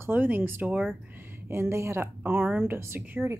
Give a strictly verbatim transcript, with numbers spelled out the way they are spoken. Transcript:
Clothing store, and they had an armed security.